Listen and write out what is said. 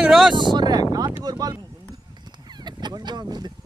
Rose. காத்துக்கு ஒரு பால். கொஞ்சம்.